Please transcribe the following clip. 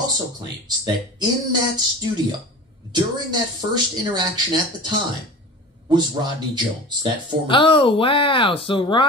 Also claims that in that studio, during that first interaction at the time, was Rodney Jones, that former... Oh, wow. So